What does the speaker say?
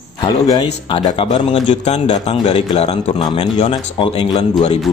Halo guys, ada kabar mengejutkan datang dari gelaran turnamen Yonex All England 2022.